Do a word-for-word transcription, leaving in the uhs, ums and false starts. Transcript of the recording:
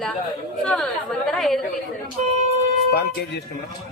So ಒಂಥರ healthy sir. Spawn KG ಎಷ್ಟು madam?